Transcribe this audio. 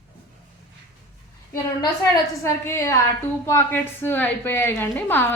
ఇక రెండో సైడ్ వచ్చేసరికి ఆ 2 పాకెట్స్ అయిపోయాయి కండి. మా.